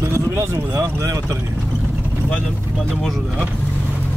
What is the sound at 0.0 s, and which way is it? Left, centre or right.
Speech, right.